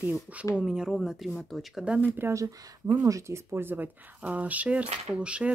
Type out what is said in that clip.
Ушло у меня ровно 3 моточка данной пряжи. Вы можете использовать шерсть, полушерсть.